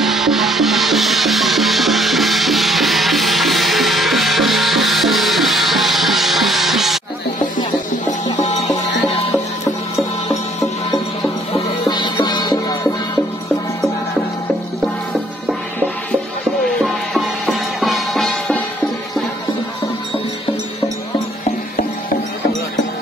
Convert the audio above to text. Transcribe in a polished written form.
(no speech)